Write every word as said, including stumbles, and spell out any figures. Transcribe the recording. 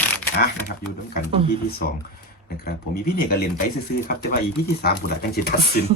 อ่ะนะครับอยู่ด้วยกัน อี พี ที่สองนะครับผม อี พี นี่ก็เล่นไปซื่อๆครับแต่ว่า อี พี ที่สามผมอาจจังสิตัดสิน